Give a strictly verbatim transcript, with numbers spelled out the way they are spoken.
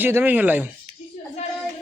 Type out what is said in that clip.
તમે શું લાવ્યું?